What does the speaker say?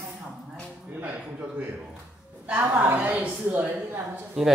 Hỏng ngay. Cái này không cho thuê rồi. Tao bảo là để sửa đấy đi làm cho. Như này.